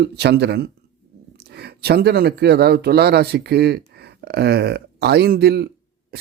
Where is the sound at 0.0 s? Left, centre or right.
Right.